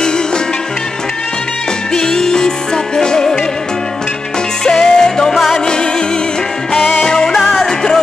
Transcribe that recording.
Di sapere se domani è un altro.